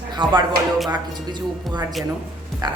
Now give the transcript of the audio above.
খাবার বলো বা কিছু কিছু উপহার যেন তারা।